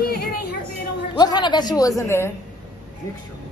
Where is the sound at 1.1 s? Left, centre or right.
Centre.